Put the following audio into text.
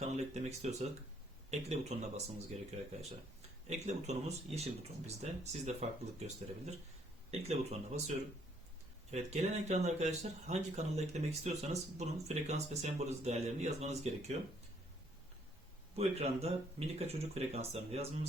Kanal eklemek istiyorsak ekle butonuna basmamız gerekiyor arkadaşlar. Ekle butonumuz yeşil buton bizde. Sizde farklılık gösterebilir. Ekle butonuna basıyorum. Evet, gelen ekranda arkadaşlar hangi kanalı eklemek istiyorsanız bunun frekans ve sembol hızı değerlerini yazmanız gerekiyor. Bu ekranda Minika çocuk frekanslarını yazmamız